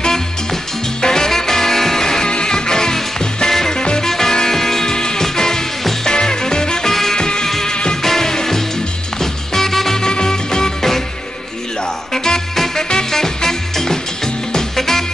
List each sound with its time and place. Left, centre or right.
0.0 s music: centre
6.9 s music: centre
7.2 s music: centre
7.4 s music: centre
7.7 s music: left
8.0 s music: centre
12.1 s music: centre